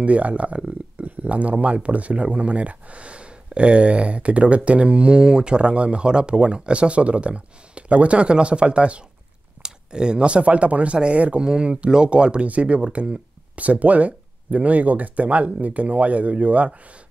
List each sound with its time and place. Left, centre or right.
0.0 s speech: right
13.7 s speech: right